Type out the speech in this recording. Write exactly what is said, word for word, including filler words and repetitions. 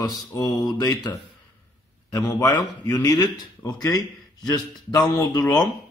O data a mobile, you need it, okay? Just download the ROM.